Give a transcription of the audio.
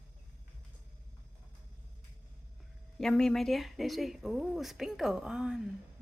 Yummy, my dear. Daisy. Ooh, sprinkle on.